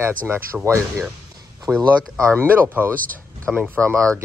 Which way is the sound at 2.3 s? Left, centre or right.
Right.